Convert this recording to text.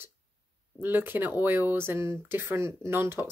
looking at oils and different non-toxic